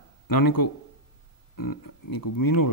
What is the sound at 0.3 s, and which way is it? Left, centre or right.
Speech, left.